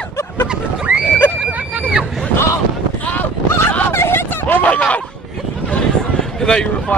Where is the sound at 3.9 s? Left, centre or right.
Left.